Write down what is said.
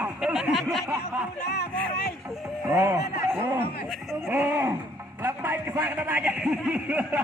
អូអូអូឡើងបែកខ្សែកដាច់។